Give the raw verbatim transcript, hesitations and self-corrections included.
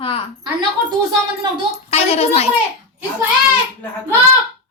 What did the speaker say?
हा. आणि नको तू सामान नको तू. काय गरज नाही. रे. इतकं- ए, गप.